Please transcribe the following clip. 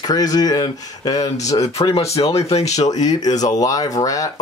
Crazy, and pretty much the only thing she'll eat is a live rat.